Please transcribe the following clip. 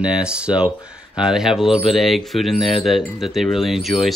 nest. So they have a little bit of egg food in there that they really enjoy.